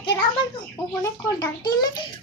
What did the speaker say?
আবার ওখানে ডাক দিলে।